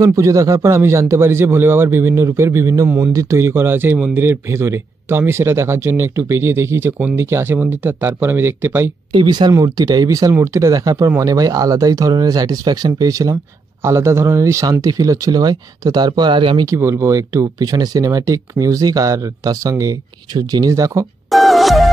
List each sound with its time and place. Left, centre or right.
0.0 s a man's voice: right
9.1 s speech: right
9.5 s speech: right
13.8 s speech: right
16.7 s speech: right
21.3 s music: centre